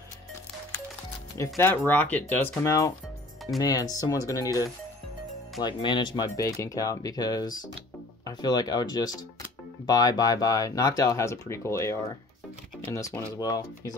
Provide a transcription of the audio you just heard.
If that rocket does come out, man, someone's gonna need to like manage my bacon count, because I feel like I would just buy, buy, buy. Noctowl has a pretty cool AR in this one as well.